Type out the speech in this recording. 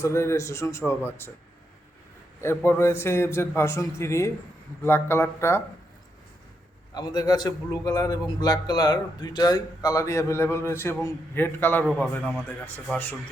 বছরের রেজিস্ট্রেশন সহ পাচ্ছে। এরপর রয়েছে FZ version 3, black কালারটা। আমাদের কাছে ব্লু কালার এবং ব্ল্যাক কালার দুইটাই কালারই অ্যাভেলেবেল রয়েছে এবং রেড কালারও পাবেন আমাদের কাছে ভার্সন।